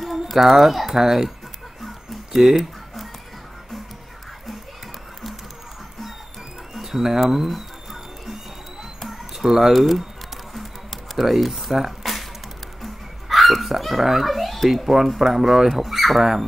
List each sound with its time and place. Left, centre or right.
0.0 s bird: centre
1.0 s speech: centre
2.3 s a sound: centre
6.7 s a sound: centre
7.2 s speech: centre
7.5 s music: centre
9.4 s speech: centre
9.7 s speech: centre
11.1 s speech: centre
12.8 s dog: centre
14.2 s speech: centre
15.2 s speech: centre
15.7 s speech: centre